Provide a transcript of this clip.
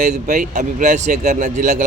5పై అభిప్రాయ సేకరణ జిల్లా.